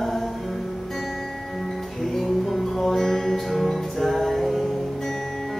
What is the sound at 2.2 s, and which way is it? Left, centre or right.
Music, centre.